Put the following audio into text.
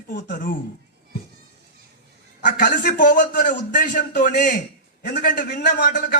పోతారు. ఆ కలిసిపోవద్దు అనే ఉద్దేశంతోనే, ఎందుకంటే విన్న మాటలు.